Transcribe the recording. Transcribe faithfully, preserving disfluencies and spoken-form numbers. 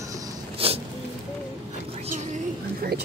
I'm